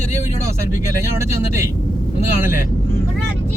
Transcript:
ചെറിയ വീഡിയോ അവസാനിപ്പിക്കല്ലേ? ഞാൻ അവിടെ ചെന്നിട്ടേ ഒന്ന് കാണല്ലേ. ഒരു 5.